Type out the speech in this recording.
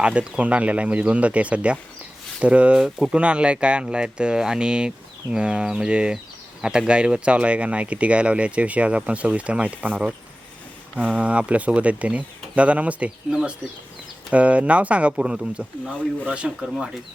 आदत खोंड आणलेला आहे, म्हणजे दोन दाते आहे सध्या. तर कुठून आणला आहे, काय आणला आहे, तर आणि म्हणजे आता गायवर चालू आहे का नाही, किती गाय लावली, याच्याविषयी आज आपण सविस्तर माहिती पाहणार आहोत. आपल्यासोबत आहेत त्यांनी. दादा नमस्ते. नमस्ते. नाव सांगा पूर्ण तुमचं. नाव युवराज शंकर महाडिक.